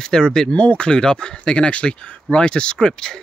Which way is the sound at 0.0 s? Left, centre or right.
Centre.